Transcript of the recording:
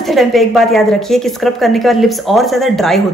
Time पे एक बात याद रखिए कि स्क्रब करने के बाद लिप्स और ज्यादा ड्राई होते।